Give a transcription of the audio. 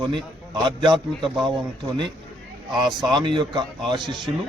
ఆధ్యాత్మిక భావంతో ఆ స్వామి యొక్క ఆశీస్సులు.